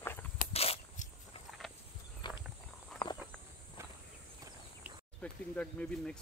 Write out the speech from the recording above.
Expecting that maybe next.